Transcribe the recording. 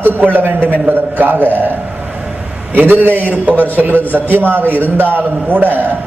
கொள்ள வேண்டும் என்பதற்காக எதிரிலே இருப்பவர் சொல்வது சத்தியமாக இருந்தாலும் கூட.